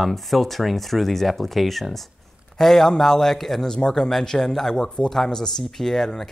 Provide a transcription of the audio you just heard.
filtering through these applications. Hey, I'm Mallek, and as Marco mentioned, I work full-time as a CPA at an